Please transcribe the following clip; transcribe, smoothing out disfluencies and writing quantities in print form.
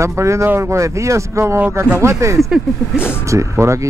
Están poniendo los huevecillos como cacahuates. Sí, por aquí.